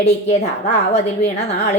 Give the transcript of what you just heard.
ധാതാവതിൽ വീണ നാളിൽ.